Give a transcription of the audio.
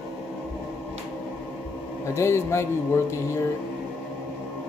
I think this might be working here.